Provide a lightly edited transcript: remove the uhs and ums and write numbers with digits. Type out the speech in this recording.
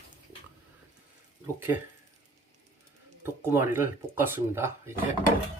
이렇게 도꼬마리를 볶았습니다. 이제.